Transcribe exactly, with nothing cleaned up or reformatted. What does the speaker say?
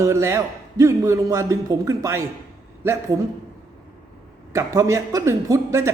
ดินแล้ว ยื่นมือลงมาดึงผมขึ้นไป และผม กับพระเมียก็ดึงพุทธได้จาก